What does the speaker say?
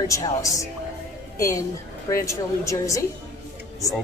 House in Branchville, New Jersey.